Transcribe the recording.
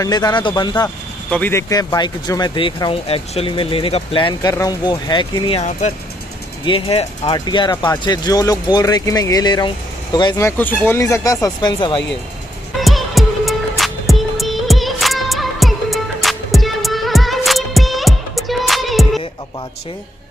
Sunday था ना तो बंद था। तो अभी देखते हैं बाइक जो मैं देख रहा हूँ एक्चुअली मैं लेने का प्लान कर रहा हूँ वो है कि नहीं। यहाँ पर ये है RTR Apache. जो लोग बोल रहे हैं कि मैं ये ले रहा हूँ, तो गाइस मैं कुछ बोल नहीं सकता, सस्पेंस है भाई ये। अपाचे।